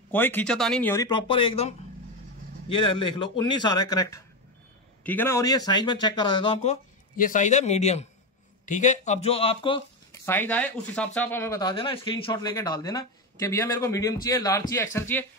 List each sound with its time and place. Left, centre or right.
0.1 s speech: centre
10.2 s speech: centre